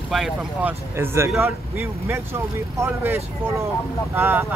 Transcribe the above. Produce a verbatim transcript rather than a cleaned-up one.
Buy it from us. Exactly. We don't. We make sure we always follow uh,